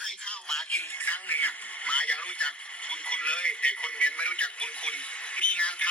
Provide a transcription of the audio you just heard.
ให้ข้าวหมากินครั้งหนึ่งอ่ะหมายังรู้จักบุญคุณเลย แต่คนเหม็นไม่รู้จักบุญคุณ มีงานท